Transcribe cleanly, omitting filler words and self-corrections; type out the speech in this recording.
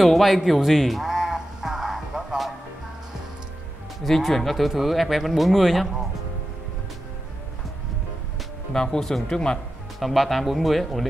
Bay kiểu gì? Di chuyển các thứ FPS vẫn 40 nhá. Vào khu xưởng trước mặt tầm 38 40 ấy, ổn định.